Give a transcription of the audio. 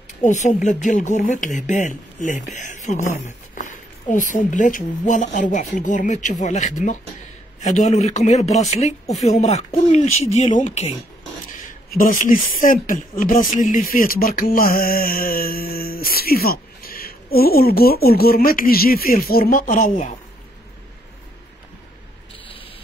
Ensemble ات ديال ال gourmette، الهبال الهبال في ال gourmette، ensemble ات ولا أروع في ال gourmette. شوفوا على خدمة هادو، غنوريكم غير ال bracelet وفيهم راه كلشي ديالهم كاين. Bracelet simple، ال bracelet اللي فيه تبارك الله سفيفه، وال gourmette اللي يجي فيه الفورمة روعه.